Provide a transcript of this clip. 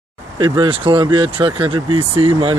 Hey British Columbia, Truck Hunter BC, my